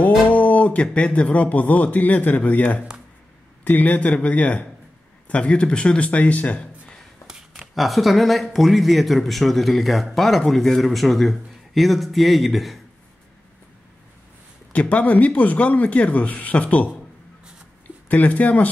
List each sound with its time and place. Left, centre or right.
0.0 s speech: left
7.5 s speech: centre
14.7 s speech: left
18.0 s speech: left